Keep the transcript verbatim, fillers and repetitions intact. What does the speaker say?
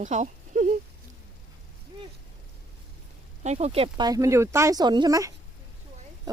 เขา ให้เขาเก็บไป มันอยู่ใต้สนใช่ไหม